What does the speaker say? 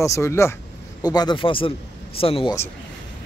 رسول الله، وبعد الفاصل سنواصل.